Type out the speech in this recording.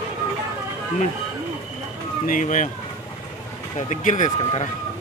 నీకు భయం. దగ్గర తీసుకెళ్తారా?